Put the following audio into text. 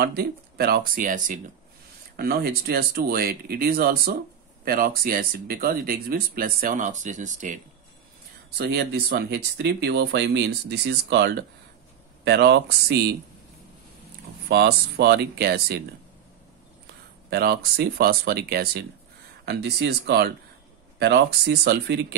The peroxy acid. And now H2S2O8, it is also peroxy acid because it exhibits +7 oxidation state. So here this one H3PO5 means this is called peroxy phosphoric acid. Peroxy phosphoric acid, and this is called peroxysulfuric.